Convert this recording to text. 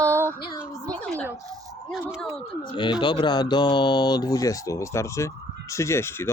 Nie no, z 2 minut. Nie, minut. Dobra, do 20 wystarczy? 30.